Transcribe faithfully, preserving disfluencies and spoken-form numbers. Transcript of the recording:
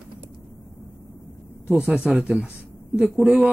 搭載されてます。で、これは